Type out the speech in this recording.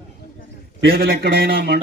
పేదలు ఎక్కడైనా.